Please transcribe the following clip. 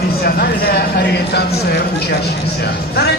Профессиональная ориентация учащихся.